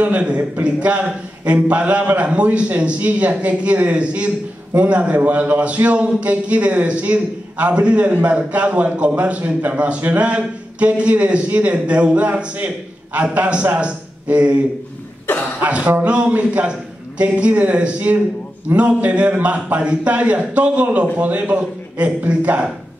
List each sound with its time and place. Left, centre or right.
0.0 s a man's voice: right
15.6 s a man's voice: right